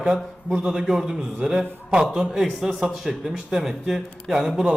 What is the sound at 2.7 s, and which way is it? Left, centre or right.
A man's voice, centre.